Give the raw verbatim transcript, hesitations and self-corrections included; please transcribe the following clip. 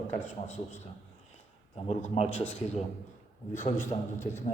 Karczma Słupska, tam róg Malczewskiego. Mówi, chodź tam do tej knajpy.